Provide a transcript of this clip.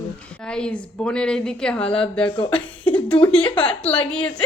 Guys, বোনের এইদিকে হালাত দেখো, দুই হাত লাগিয়েছে।